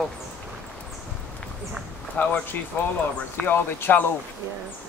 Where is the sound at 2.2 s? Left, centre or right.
Left.